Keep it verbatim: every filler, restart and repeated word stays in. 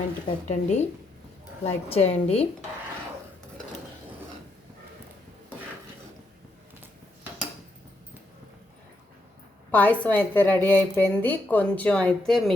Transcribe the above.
Comment పెట్టండి, like చేయండి. పాయసం అయితే రెడీ అయిపోయింది. కొంచెం అయితే.